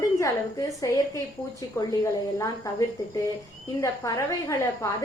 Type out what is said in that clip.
முடிஞ்ச அளவுக்கு செயற்கை பூச்சிக்கொல்லிகளை எல்லாம் தவிர்த்துட்டு இந்த பறவைகளை